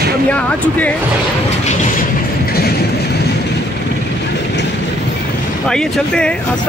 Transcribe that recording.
हम यहाँ आ चुके हैं, तो आइए चलते हैं।